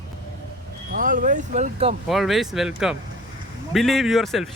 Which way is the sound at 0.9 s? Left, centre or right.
Right.